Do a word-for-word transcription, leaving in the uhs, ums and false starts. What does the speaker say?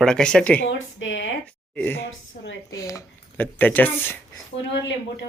थोडा कशासाठी? Sports day आहे, स्पोर्ट्स सुरू आहे ते. तर त्याच्याच स्पूनवर लिंबू.